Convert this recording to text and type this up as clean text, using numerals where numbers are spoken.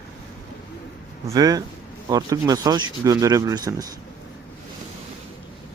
Ve artık mesaj gönderebilirsiniz.